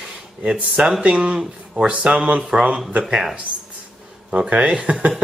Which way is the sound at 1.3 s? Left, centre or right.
Centre.